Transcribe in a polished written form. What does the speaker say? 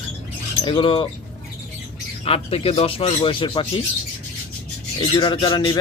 এগুলো 8 থেকে 10 মাস বয়সের পাখি। এই জোড়াটা যারা নেবেন।